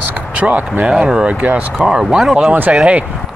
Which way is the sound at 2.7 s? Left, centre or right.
Right.